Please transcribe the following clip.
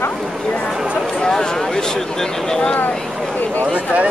Zo is het.